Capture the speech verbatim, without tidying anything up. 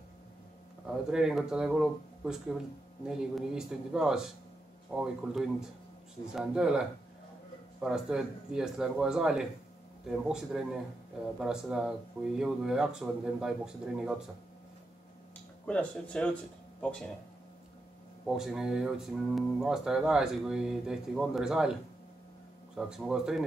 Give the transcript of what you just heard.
Treeningutele kulub kuskil neli kuni viis tundi päevas, hommikul tund, siis lähen tööle, pärast tööd viiest lähen kohe saali, teen poksitrenni ja pärast seda, kui jõudu ja jaksu on, teen tai-poksitrenni ka otsa. Kuidas sa üldse jõudsid poksini? Poksini jõudsin aasta aega tagasi, kui tehti Kondori saal, kus hakkasime koos trenni.